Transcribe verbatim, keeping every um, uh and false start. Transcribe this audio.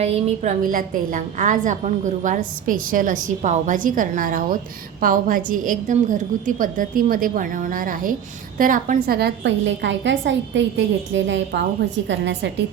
मी प्रमिला तेलंग. आज आपण गुरुवार स्पेशल अशी पावभाजी करणार आहोत. पावभाजी एकदम घरगुती पद्धतीमध्ये बनवणार आहे. तर आपण सगळ्यात पहिले काय काय साहित्य इथे घेतलेलं आहे पावभाजी करण्यासाठी.